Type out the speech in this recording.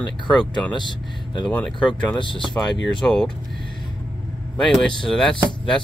That croaked on us. Now the one that croaked on us is 5 years old. But anyway, so that's